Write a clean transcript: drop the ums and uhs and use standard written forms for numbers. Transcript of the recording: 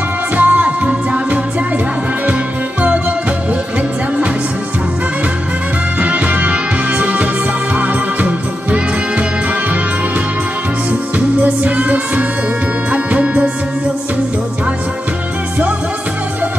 자, 효자 미자야 모든 커피 한 잔 마시자. 집에서 하루 종일 신경 신경 쓰고 남편도 신경 쓰고 자식들이 속을 새겨도.